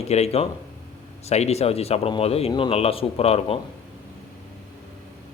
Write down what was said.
கீரைக்கும் சைடிஷாக வச்சு சாப்பிடும்போது இன்னும் நல்லா சூப்பராக இருக்கும்.